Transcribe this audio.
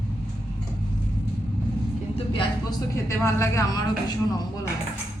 কিন্তু পেঁয়াজ পোস্ত খেতে ভালো লাগে, আমারও ভীষণ অম্বল হয়।